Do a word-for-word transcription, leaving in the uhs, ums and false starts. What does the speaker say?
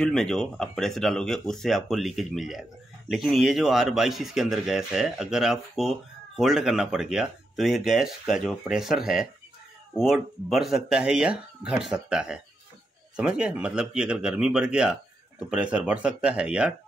में जो आप प्रेशर डालोगे उससे आपको लीकेज मिल जाएगा। लेकिन ये जो आर बाईस इसके अंदर गैस है, अगर आपको होल्ड करना पड़ गया तो ये गैस का जो प्रेशर है वो बढ़ सकता है या घट सकता है, समझ गए। मतलब कि अगर गर्मी बढ़ गया तो प्रेशर बढ़ सकता है या।